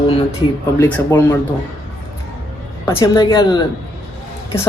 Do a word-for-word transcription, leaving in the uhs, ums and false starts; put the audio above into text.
નથી public support મળતો. પછી એમ થાય કે યાર કે.